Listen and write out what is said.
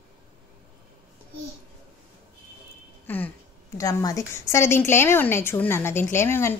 Drum అది. సరే, దీంట్లో ఏమేమి ఉన్నాయి చూడు నాన్న. దీంట్లో ఏమేమి?